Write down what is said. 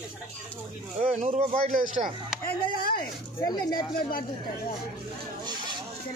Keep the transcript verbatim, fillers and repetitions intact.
ஏய், நூறுரூவா பாக்கெட்டில் வச்சிட்டேன். செல்லு நேற்று பார்த்து விட்டேன்.